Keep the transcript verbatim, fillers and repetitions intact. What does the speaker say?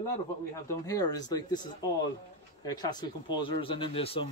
A lot of what we have down here is like, this is all uh, classical composers, and then there's some.